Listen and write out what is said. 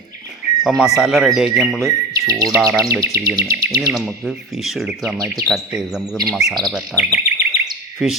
അപ്പോൾ മസാല റെഡിയാക്കി നമ്മൾ ചൂടാറാൻ വെച്ചിരിക്കുന്നത്. ഇനി നമുക്ക് ഫിഷ് എടുത്ത് നന്നായിട്ട് കട്ട് ചെയ്ത് നമുക്കൊന്ന് മസാല പറ്റാം കേട്ടോ. ഫിഷ്.